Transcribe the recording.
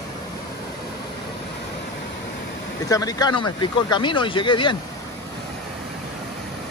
Este americano me explicó el camino y llegué bien.